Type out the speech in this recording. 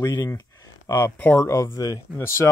Leading part of the cell.